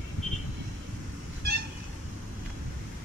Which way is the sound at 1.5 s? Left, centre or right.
Right.